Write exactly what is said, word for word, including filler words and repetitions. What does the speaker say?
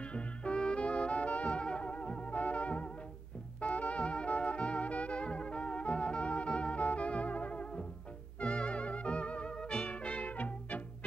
(no speech)